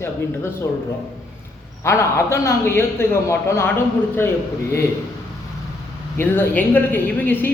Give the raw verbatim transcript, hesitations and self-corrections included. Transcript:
அப்படின்றத சொல்கிறோம். ஆனால் அதை நாங்கள் ஏற்றுக்க மாட்டோம்னு அடம் பிடிச்சா எப்படி? இதுதான் எங்களுக்கு இவங்க சி.